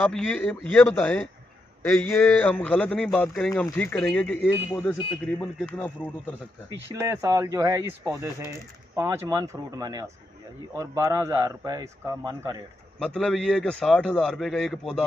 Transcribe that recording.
आप ये बताएं, ये हम गलत नहीं बात करेंगे, हम ठीक करेंगे कि एक पौधे से तकरीबन कितना फ्रूट उतर सकता है? पिछले साल जो है इस पौधे से 5 मन फ्रूट मैंने हासिल किया जी, और 12,000 रुपये इसका मन का रेट था। मतलब ये है कि 60,000 रुपये का एक पौधा।